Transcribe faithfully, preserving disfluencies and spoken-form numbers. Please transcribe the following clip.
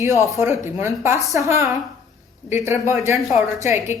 ही offer होती म्हणून पाच सहा डिटर्जंट पावडरच्या एक एक.